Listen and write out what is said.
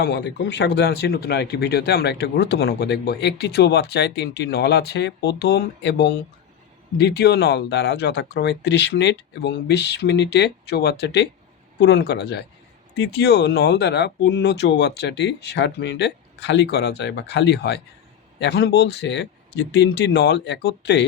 আসসালামু আলাইকুম, স্বাগত জানাচ্ছি নতুন আরেকটি ভিডিওতে। আমরা একটা গুরুত্বপূর্ণ অঙ্ক দেখব। একটি চৌবাচ্চায় তিনটি নল আছে। প্রথম এবং দ্বিতীয় নল দ্বারা যথাক্রমে 30 মিনিট এবং 20 মিনিটে চৌবাচ্চাটি পূরণ করা যায়। তৃতীয় নল দ্বারা পূর্ণ চৌবাচ্চাটি 60 মিনিটে খালি করা যায় বা খালি হয়। এখন বলছে যে তিনটি নল একত্রে।